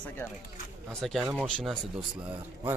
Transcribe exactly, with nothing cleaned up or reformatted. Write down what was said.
Asakani mashinasi, do'stlar. Mana.